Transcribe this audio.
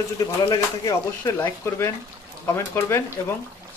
যদি ভালো লেগে থাকে অবশ্যই লাইক করবেন, কমেন্ট করবেন এবং